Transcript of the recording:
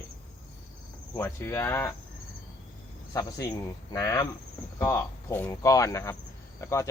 หัวเชื้อ สรรพสิ่งน้ำแล้วก็ผงก้อนนะครับ แล้วก็จะ